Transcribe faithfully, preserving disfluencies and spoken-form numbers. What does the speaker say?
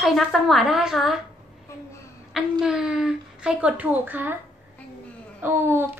ใครนับจังหวะได้คะ อันนา อันนา ใครกดถูกคะ อันนา โอ้